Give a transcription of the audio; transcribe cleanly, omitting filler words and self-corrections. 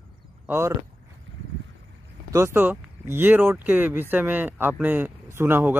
और दोस्तों, ये रोड के विषय में आपने सुना होगा।